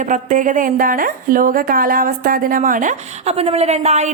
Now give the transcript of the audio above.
പ്രത്യേകത എന്താണ്? ലോക കാലാവസ്ഥാ ദിനമാണ്. അപ്പൊ നമ്മൾ